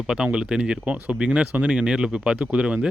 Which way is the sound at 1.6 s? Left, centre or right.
Right.